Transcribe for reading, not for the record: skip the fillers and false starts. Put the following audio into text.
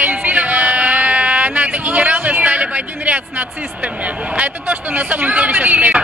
НАТО-генералы стали в один ряд с нацистами. А это то, что на самом деле сейчас происходит.